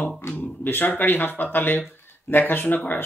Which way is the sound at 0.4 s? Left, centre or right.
Left.